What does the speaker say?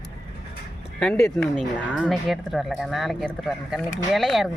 நண்டு எடுத்துன்னு வந்தீங்களா? இன்னைக்கு எடுத்துகிட்டு வரலக்கா, நாளைக்கு எடுத்துகிட்டு வரணுக்கா. இன்னைக்கு விலையா இருக்குது.